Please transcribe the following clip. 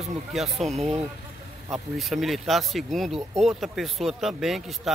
Que acionou a Polícia Militar, segundo outra pessoa também que está.